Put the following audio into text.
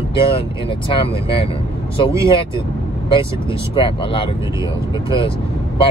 Done in a timely manner. So we had to basically scrap a lot of videos because by